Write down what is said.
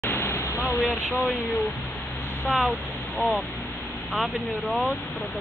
Now we are showing you south of Avenue Road from the